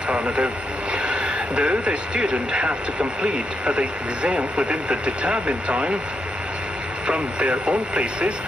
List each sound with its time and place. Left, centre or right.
0.1 s speech: right
0.9 s a sound: right
2.5 s speech: right
7.1 s speech: right